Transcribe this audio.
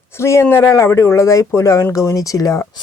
ശ്രീ എന്നൊരാൾ അവിടെ ഉള്ളതായി പോലും അവൻ ഗൗനിച്ചില്ല.